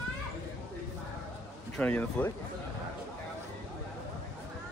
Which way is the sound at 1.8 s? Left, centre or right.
Centre.